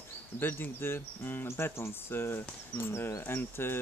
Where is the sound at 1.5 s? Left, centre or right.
Left.